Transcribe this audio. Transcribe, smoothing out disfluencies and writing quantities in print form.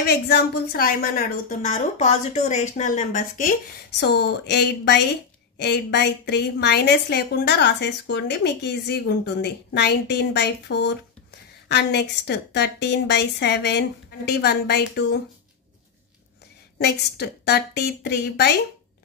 Examples రాయమని అడుగుతున్నారు positive rational నెంబర్స్కి. So 8 by 8 by 3 minus లేకుండా రాసేసుకోండి, మీకు ఈజీగా ఉంటుంది. 19 by 4 and next 13 by 7, 21 by 2, next 33 by